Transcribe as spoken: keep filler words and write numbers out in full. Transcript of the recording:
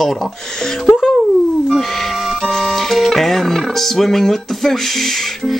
Woohoo! And swimming with the fish.